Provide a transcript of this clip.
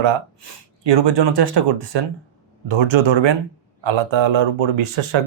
ইউরোপের জন্য চেষ্টা করতেছেন, ধৈর্য ধরবেন, আল্লাহ তাআলার উপর বিশ্বাস রাখবেন।